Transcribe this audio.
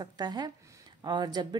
सकता है। और जब भी।